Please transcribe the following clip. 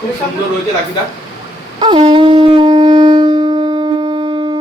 খুব সুন্দর হয়েছে রাখিটা।